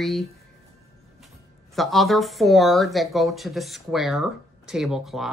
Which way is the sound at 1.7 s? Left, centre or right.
Centre.